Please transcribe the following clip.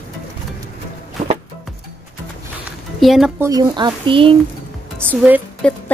Yan na po yung ating sweet potato.